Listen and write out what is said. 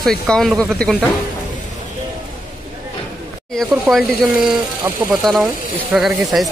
151 रुपये प्रति क्विंटल। एक और क्वालिटी जो मैं आपको बता रहा हूँ इस प्रकार की साइज़।